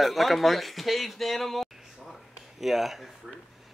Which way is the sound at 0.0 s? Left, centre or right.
Centre.